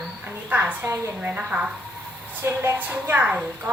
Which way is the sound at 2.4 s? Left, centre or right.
Right.